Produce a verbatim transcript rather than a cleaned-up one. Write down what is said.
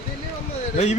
ഈ.